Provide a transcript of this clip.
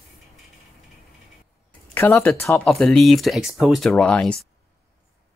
Cut off the top of the leaf to expose the rice.